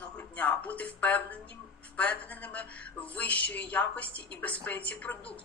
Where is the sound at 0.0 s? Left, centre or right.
Left.